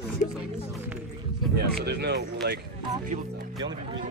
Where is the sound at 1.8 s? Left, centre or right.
Right.